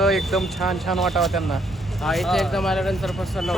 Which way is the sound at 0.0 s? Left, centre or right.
Centre.